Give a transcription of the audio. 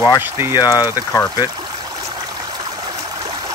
Wash the carpet.